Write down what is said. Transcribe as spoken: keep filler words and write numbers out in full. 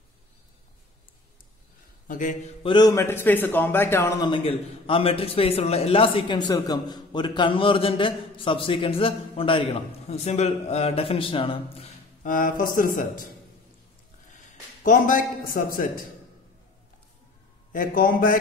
Okay, ഒരു metric space compact ആവണമെന്നുണ്ടെങ്കിൽ ആ metric സ്പേസിലുള്ള എല്ലാ സീക്വൻസുകൾക്കും ഒരു convergent sub sequence ഉണ്ടായിരിക്കണം. സിമ്പിൾ ഡെഫിനിഷൻ ആണ്. First result, compact subset. A compact.